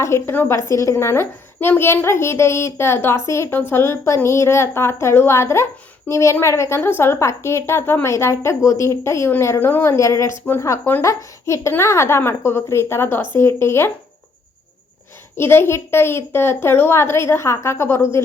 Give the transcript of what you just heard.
ಹಿಟ್ಟನ್ನು ಬಳಸಿಲ್ರಿ ನಾನು. ನಿಮ್ಗೆ ಏನರ ಇದು ಈ ದೋಸೆ ಹಿಟ್ಟು ಒಂದು ಸ್ವಲ್ಪ ನೀರು ಅಥವಾ ತೆಳುವಾದ್ರೆ ನೀವೇನು ಮಾಡ್ಬೇಕಂದ್ರೆ ಸ್ವಲ್ಪ ಅಕ್ಕಿ ಹಿಟ್ಟು ಅಥವಾ ಮೈದಾ ಹಿಟ್ಟು, ಗೋಧಿ ಹಿಟ್ಟು ಇವನ್ನೆರಡೂ ಒಂದು ಎರಡು ಎರಡು ಸ್ಪೂನ್ ಹಾಕ್ಕೊಂಡು ಹಿಟ್ಟನ್ನ ಹದ ಮಾಡ್ಕೋಬೇಕ್ರಿ ಈ ಥರ ದೋಸೆ ಹಿಟ್ಟಿಗೆ. ಇದು ಹಿಟ್ಟು ಇದು ತೆಳುವಾದ್ರೆ ಇದು ಹಾಕಾಕ ಬರುದಿಲ್ಲ.